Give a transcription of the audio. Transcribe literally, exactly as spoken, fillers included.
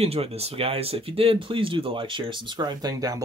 You enjoyed this, guys. If you did, please do the like, share, subscribe thing down below.